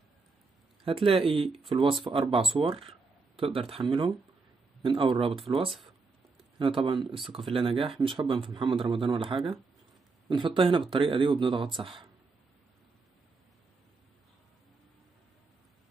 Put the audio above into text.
هتلاقي في الوصف 4 صور تقدر تحملهم من أول رابط في الوصف. هنا طبعا الثقة في الله نجاح، مش حبا في محمد رمضان ولا حاجة. بنحطها هنا بالطريقة دي وبنضغط صح.